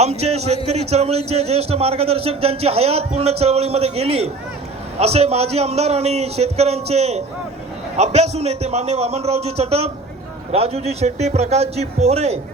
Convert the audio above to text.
आमचे शेतकरी चळवळीचे ज्येष्ठ मार्गदर्शक, ज्यांची हयात पूर्ण चळवळीमध्ये गेली, असे माजी आमदार आणि शेतकऱ्यांचे अभ्यासू नेते मान्य वामनरावजी चटप, राजूजी शेट्टी, प्रकाशजी पोहरे.